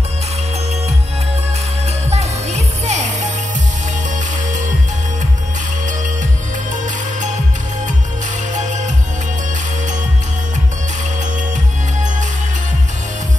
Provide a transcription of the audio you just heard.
Leslie Sim.